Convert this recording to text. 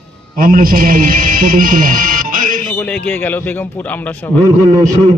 আমরা সবাই sporting club. গোলে এগিয়ে গেল বেগমপুর আমরা সবাই। গোল করলো।